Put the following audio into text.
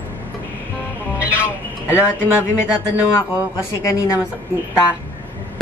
Hello. Hello, Ate Mavi, may tatanong ako kasi kanina masakit ta.